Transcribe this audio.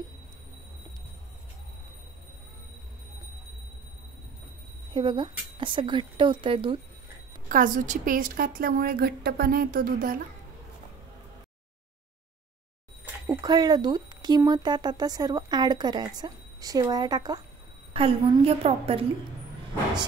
हे बघा, असं घट्ट होतंय दूध. काजूची पेस्ट घातल्यामुळे घट्टपणा येतो दुधाला. उकळलं दूध की मग त्यात आता सर्व ॲड करायचं. शेवया टाका, हलवून घ्या प्रॉपरली.